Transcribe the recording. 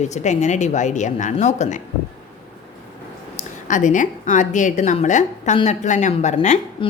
ഉപയോഗിച്ചിട്ട് എങ്ങനെ ഡിവൈഡ് ചെയ്യാം എന്നാണ് നോക്കുന്നത്. അതിന് ആദ്യമായിട്ട് നമ്മൾ തന്നിട്ടുള്ള നമ്പറിനെ